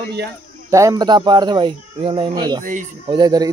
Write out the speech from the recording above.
Time बता पा रहे थे भाई, ये लाइन हो जा इधर।